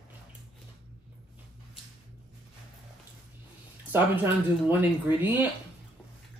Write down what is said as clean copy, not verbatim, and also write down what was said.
So I've been trying to do one ingredient.